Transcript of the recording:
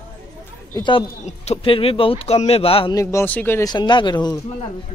इ त फिर भी बहुत कम में बा। हमनी बौसी के जैसन ना रहू।